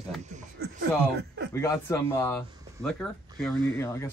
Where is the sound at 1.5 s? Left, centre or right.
Centre.